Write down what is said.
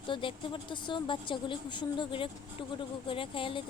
তো দেখতে পারতেছো বাচ্চাগুলি খুব সুন্দর করে টুকু টুকু করে খাইয়া।